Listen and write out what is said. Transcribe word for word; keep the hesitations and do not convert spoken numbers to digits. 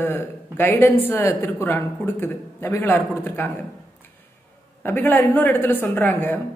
கைடன்ஸை திருக்குரான் கொடுக்குது, நபிகளார் கொடுத்துருக்காங்க. நபிகளார் இன்னொரு இடத்துல சொல்றாங்க.